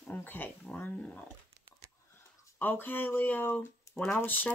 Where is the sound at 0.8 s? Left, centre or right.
Left.